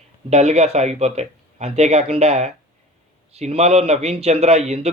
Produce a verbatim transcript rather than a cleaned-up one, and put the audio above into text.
డల్గా సాగిపోతాయి. అంతేకాకుండా సినిమాలో నవీన్ చంద్ర ఎందుకు